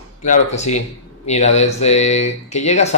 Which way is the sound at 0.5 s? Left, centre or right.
Left.